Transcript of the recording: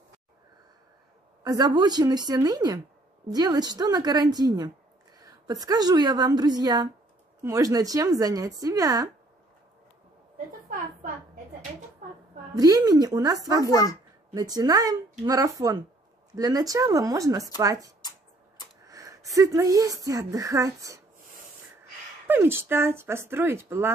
Озабочены все ныне, делать что на карантине? Подскажу я вам, друзья, можно чем занять себя. Это фафа, это фафа. Времени у нас вагон. Начинаем марафон. Для начала можно спать, сытно есть и отдыхать, помечтать, построить план.